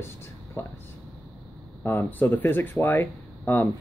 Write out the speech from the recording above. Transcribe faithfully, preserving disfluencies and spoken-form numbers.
Class. Um, so the physics why, um,